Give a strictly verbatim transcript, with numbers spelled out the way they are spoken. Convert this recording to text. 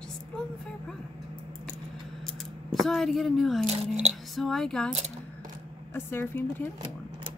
Just love the fair product. So I had to get a new highlighter. So I got a Seraphine Botanical one.